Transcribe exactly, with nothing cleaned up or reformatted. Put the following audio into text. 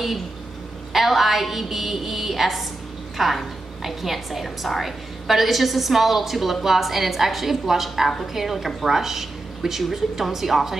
L I E B E S kind. I can't say it, I'm sorry. But it's just a small little tube of lip gloss, and it's actually a blush applicator, like a brush, which you really don't see often.